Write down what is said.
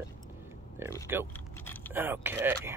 There we go. Okay.